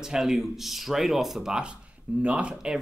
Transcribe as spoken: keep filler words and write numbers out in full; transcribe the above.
Tell you straight off the bat, not every